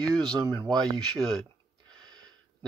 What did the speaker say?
Use them and why you should.